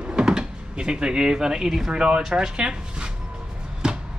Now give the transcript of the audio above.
You think they gave an $83 trash can?